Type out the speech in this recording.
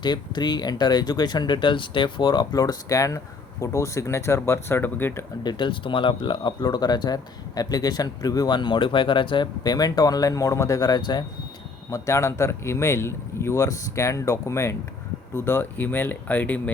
Step 3, enter education details. Step 4, upload scan photo, signature, birth certificate details तुम्हाला upload करायचे आहेत. Application preview आणि modify करायचं आहे. पेमेंट ऑनलाईन मोडमध्ये करायचं आहे. मग त्यानंतर email your scan document to the email ID.